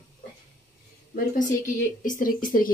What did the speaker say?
हमारे पास एक ये इस तरीके।